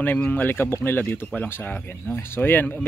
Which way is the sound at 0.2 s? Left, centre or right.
Left.